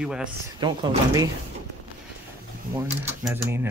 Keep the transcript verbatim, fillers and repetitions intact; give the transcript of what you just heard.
U S, don't close on me. One mezzanine.